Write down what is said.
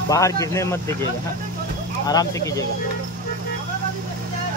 बाहर गिरने मत दीजिएगा, हाँ, आराम से कीजिएगा।